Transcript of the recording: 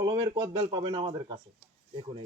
কলমের কদবেল পাবেন আমাদের কাছে। দেখুন।